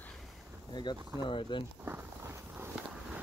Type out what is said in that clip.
I got the snow right then.